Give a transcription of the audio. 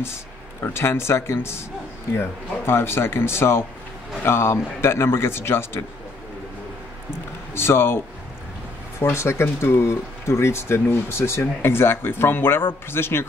Or 10 seconds, 5 seconds. So that number gets adjusted. So 4 seconds to reach the new position. Exactly. From whatever position your